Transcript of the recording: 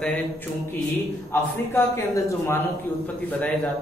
हैं। चूंकि अफ्रीका के अंदर जो मानव की उत्पत्ति बताई जाती।